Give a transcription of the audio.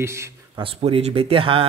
Faço purê de beterraba.